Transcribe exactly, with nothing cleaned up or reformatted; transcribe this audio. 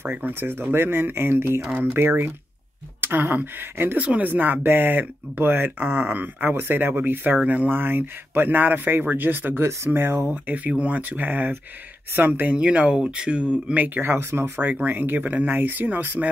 Fragrances, the lemon and the um, berry. Um, and this one is not bad, but um, I would say that would be third in line, but not a favorite, just a good smell if you want to have something, you know, to make your house smell fragrant and give it a nice, you know, smell.